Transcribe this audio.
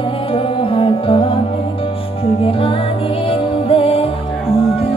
할 거니 그게 아닌데.